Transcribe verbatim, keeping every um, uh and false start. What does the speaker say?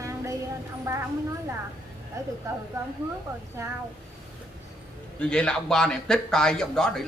Đi ông ba ông mới nói là để từ từ coi ông hứa coi sao. Như vậy là ông ba này tiếp tay với ông đó để.